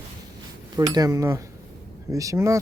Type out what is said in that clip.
Пройдемо на 18.